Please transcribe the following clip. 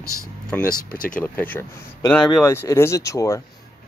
from this particular picture. But then I realized it is a tour.